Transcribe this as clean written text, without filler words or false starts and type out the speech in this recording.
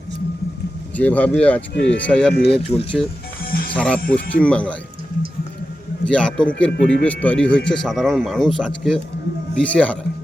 যেভাবে আজকে এসআইআর নিয়ে চলছে সারা পশ্চিমবাংলায়, যে আতঙ্কের পরিবেশ তৈরি হয়েছে, সাধারণ মানুষ আজকে দিশেহারা।